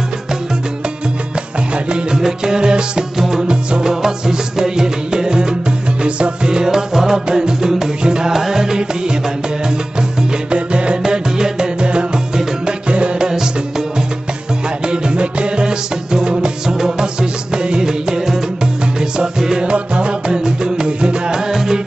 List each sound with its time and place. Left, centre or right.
2.1 s music: centre
3.2 s music: centre
6.0 s music: right
6.6 s music: centre
8.3 s music: centre
10.5 s music: right
11.0 s music: right
13.3 s music: centre
14.9 s music: right; by 18.4 s centre
19.6 s music: right
20.4 s music: right
21.3 s music: centre